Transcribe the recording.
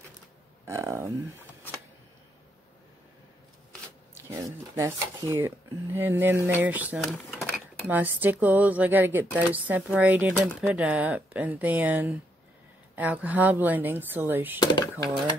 Yeah, that's cute. And then there's some my stickles. I got to get those separated and put up. And then alcohol blending solution, of course.